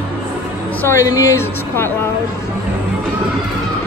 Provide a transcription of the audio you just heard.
Sorry, the music's quite loud.